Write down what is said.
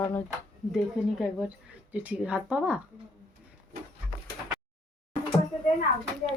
দেখে নিক একবার যে ঠিক হাত পাবা।